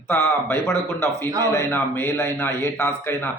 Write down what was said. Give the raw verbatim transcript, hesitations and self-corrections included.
భయపడకుండా ఫీమేల్ అయినా, మేల్ అయినా, ఏ టాస్క్ అయినా.